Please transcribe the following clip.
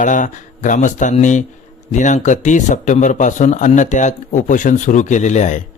ग्रामस्थांनी दिनांक 30 सप्टेंबरपासून अन्नत्याग उपोषण सुरू केलेले आहे.